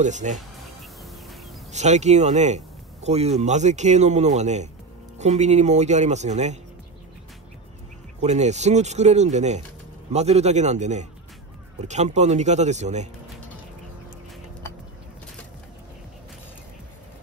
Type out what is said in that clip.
ですね。最近はね、こういう混ぜ系のものがね、コンビニにも置いてありますよね。これね、すぐ作れるんでね、混ぜるだけなんでね、これキャンパーの味方ですよね。